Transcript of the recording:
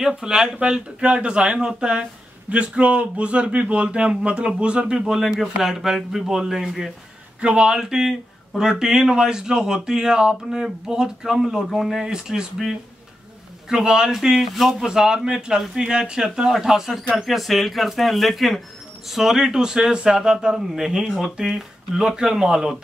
ये flat belt का design होता है जिसको बुजर भी बोलते हैं, मतलब बुजर भी बोलेंगे, फ्लैट बेल्ट भी बोल लेंगे। Quality routine wise जो होती है, आपने बहुत कम लोगों ने इस लिस्ट भी क्वालिटी जो बाजार में चलती है 76-68 करके सेल करते हैं, लेकिन सॉरी टू से ज्यादातर नहीं होती, लोकल माल होता।